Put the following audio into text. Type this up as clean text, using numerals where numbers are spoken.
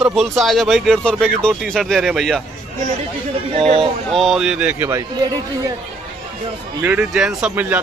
Full size है भाई, 150 रुपए की दो टी शर्ट दे रहे हैं भैया। और ये देखिए भाई, लेडीज जेंट्स सब मिल जाते।